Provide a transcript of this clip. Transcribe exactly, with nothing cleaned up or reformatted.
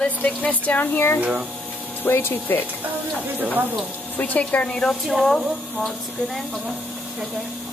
This thickness down here, Yeah. it's way too thick. Oh, yeah, there's a bubble. If we take our needle tool, Hold it in. Right there.